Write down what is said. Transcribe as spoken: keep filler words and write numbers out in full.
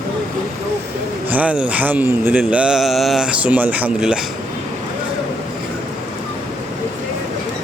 Alhamdulillah, summa alhamdulillah.